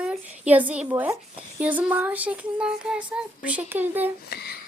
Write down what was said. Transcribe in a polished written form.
Yazıyı boya. Yazı mavi şeklinde arkadaşlar. Bu şekilde.